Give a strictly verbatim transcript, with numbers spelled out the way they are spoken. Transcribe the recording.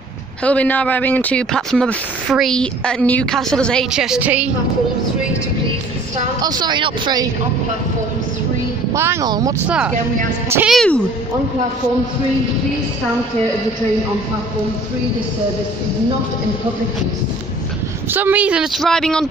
We'll be now arriving into platform number three at Newcastle as H S T. Platform three to please stand. Oh, sorry, not three. On platform three. Well, hang on, what's that? Again, we ask two! On platform three, please stand clear of the train on platform three. This service is not in public use. For some reason, it's arriving on